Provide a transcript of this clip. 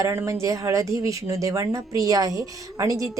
कारण म्हणजे हळद ही विष्णुदेवांना प्रिय आहे आणि जिथे